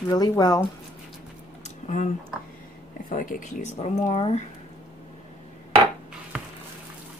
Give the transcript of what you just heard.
Really well. I feel like it could use a little more.